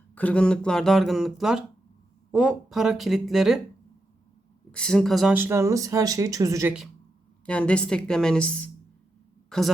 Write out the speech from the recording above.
Kırgınlıklar, dargınlıklar, o para kilitleri, sizin kazançlarınız her şeyi çözecek. Yani desteklemeniz,